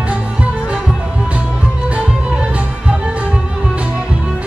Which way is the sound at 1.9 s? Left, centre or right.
Centre.